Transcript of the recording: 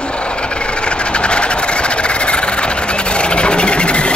(no speech)